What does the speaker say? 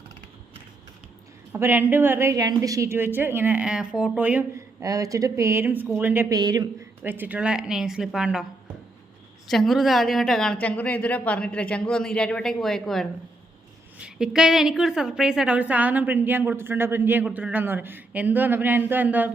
അപ്പോൾ രണ്ട് പേരുടെ രണ്ട് ഷീറ്റ് വെച്ച് ഇങ്ങനെ ഫോട്ടോയും വെച്ചിട്ട് പേരും സ്കൂളിന്റെ പേരും വെച്ചിട്ടുള്ള നെയിം സ്ലിപ്പാണ്ടോ. ചങ്കുറു ഇത് ആദ്യമായിട്ടാണ് കാണുന്നത്. ചങ്കുറിനെ ഇതുവരെ പറഞ്ഞിട്ടില്ല. ചങ്കുറു ഒന്ന് ഈരാറ്റുപേട്ടയ്ക്ക് പോയേക്കുമായിരുന്നു. ഇക്ക ഇത് എനിക്കൊരു സർപ്രൈസ് ആയിട്ടാണ്. ഒരു സാധനം പ്രിൻറ്റ് ചെയ്യാൻ കൊടുത്തിട്ടുണ്ട്, പ്രിൻറ്റ് ചെയ്യാൻ കൊടുത്തിട്ടുണ്ടെന്ന് പറഞ്ഞു. എന്തോ അപ്പോൾ ഞാൻ എന്തോ എന്തോ.